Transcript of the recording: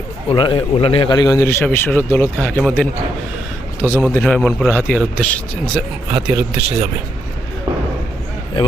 উলানিয়া, কালীগঞ্জ, রিষড়া, বিশ্ব দৌলত খাঁ, হাকিমুদ্দিন, তজুমুদ্দিন হয়ে মনপুরা হাতিয়ার উদ্দেশ্যে যাবে। এবং